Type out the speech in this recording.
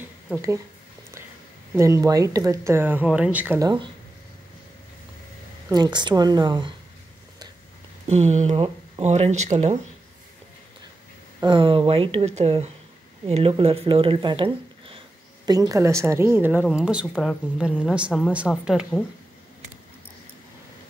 Okay, then white with orange colour. Next one orange colour, white with yellow colour floral pattern, pink colour saree. இதெல்லாம் ரொம்ப சூப்பராக இருக்கும் பாருங்க. இதெல்லாம் செம்ம சாஃப்டாக இருக்கும்.